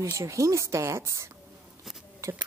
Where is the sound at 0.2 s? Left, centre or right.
Right.